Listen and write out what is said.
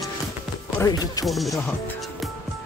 अरे छोड़ मेरा हाथ।